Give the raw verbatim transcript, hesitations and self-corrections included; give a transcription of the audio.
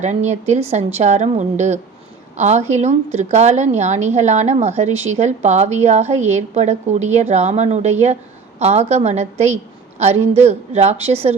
அரண்யத்தில் சஞ்சாரம் உண்டு. ஆகிலும் த்ரிகால ஞானிகளான மகரிஷிகள் பாவியாக ஏற்படக்கூடிய ராமனுடைய ஆகமனத்தை அறிந்து ராக்ஷச.